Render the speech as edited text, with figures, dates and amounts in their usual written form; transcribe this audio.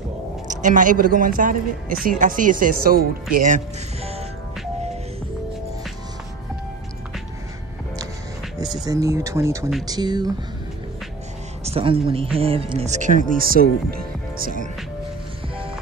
Am I able to go inside of it? I see it says sold. Yeah. This is a new 2022. It's the only one they have, and it's currently sold. So.